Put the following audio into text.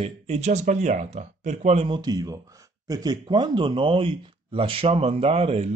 È già sbagliata. Per quale motivo? Perché quando noi lasciamo andare